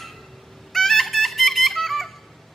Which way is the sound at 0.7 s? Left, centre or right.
Centre.